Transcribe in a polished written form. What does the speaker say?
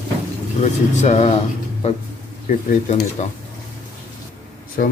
Proceed sa pagpiprito nito. So